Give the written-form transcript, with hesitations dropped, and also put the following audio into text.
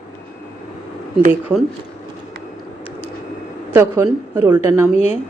দেখুন, তখন রোলটা নামিয়ে।